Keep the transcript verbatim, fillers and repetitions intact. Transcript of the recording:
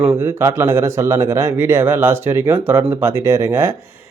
உங்களுக்கு காட்டலான்னுக்கிறேன், சொல்லலான்னுக்கிறேன். வீடியோவை லாஸ்ட் வரைக்கும் தொடர்ந்து பார்த்துட்டே இருங்க.